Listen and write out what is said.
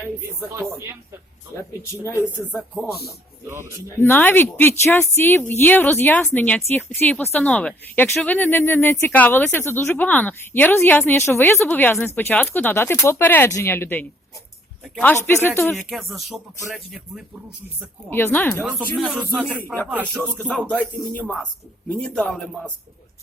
Закон. Я підчиняюся законам. Я підчиняюся Навіть під час цієї є роз'яснення цієї постанови. Якщо ви не цікавилися, це дуже погано. Є роз'яснення, що ви зобов'язані спочатку надати попередження людині. Таке Аж після того- попередження, яке за що попередження, як вони порушують закон? Я знаю. Нас Я взагалі не обмежують в наших розумію. Я прийшов, правах, це дурдом. сказав, дайте мені маску. Мені дали маску.